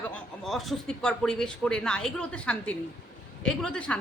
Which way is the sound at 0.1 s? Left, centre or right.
Centre.